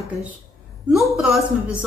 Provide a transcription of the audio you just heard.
No próximo episódio,